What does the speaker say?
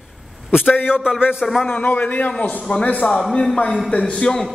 Usted y yo tal vez, hermano, no veníamos con esa misma intención.